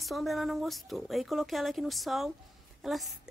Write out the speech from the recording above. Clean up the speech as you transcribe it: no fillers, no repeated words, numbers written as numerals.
Sombra ela não gostou. Aí coloquei ela aqui no sol, ela